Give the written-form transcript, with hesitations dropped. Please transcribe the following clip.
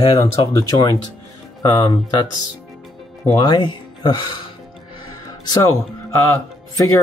Head on top of the joint. That's why? Ugh. So, figure.